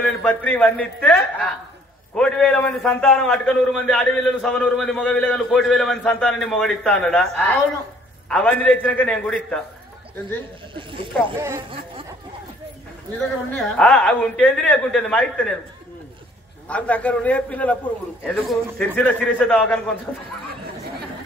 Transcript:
పత్రి ఇవన్నీ ఇస్తే 1,00,000 మంది సంతానం, అటక 100 మంది అడవిల్లలు, 125 మంది మగ విల్లగలు, 1,00,000 మంది సంతానాన్ని మొగడిస్తా అన్నాడా? అవన్నీ తెచ్చినాక నేను కూడా ఇస్తా. అవి ఉంటేంది లేకుంటేంది మా ఇస్తా నేను. దగ్గర పిల్లల పురుగులు ఎందుకు సిరిసిల్ల సిరిసిల్ల దవాఖాన కొంచెం.